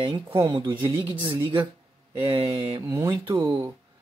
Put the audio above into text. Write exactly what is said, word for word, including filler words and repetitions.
Incômodo, de liga e desliga, é, muito.